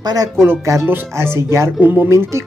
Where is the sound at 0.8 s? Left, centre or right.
Right.